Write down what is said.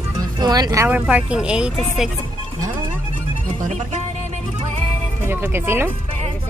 1 hour parking, 8 to 6. Nada, ¿verdad? ¿Me podré parquear? Pues yo creo que sí, ¿no?